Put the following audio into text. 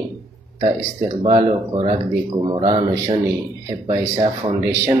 تہ استقبالو کوراک دی کوموران اوشونی۔ ہے پیسہ فاؤنڈیشن۔